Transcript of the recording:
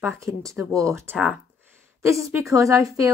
back into the water. This is because I feel